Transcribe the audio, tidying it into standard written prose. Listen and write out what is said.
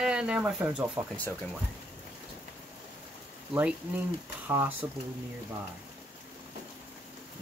And now my phone's all fucking soaking wet. Lightning possible nearby.